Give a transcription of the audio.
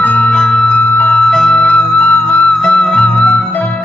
(no speech)